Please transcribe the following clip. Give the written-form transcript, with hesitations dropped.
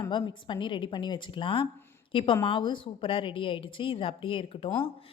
நம்ம மிக்ஸ் பண்ணி ரெடி பண்ணி வச்சுக்கலாம். இப்போ மாவு சூப்பராக ரெடி ஆகிடுச்சு. இது அப்படியே இருக்கட்டும்.